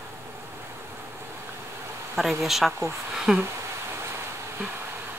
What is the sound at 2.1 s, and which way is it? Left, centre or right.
Speech, centre.